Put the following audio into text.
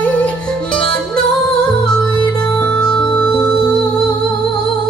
Ngàn nỗi đau.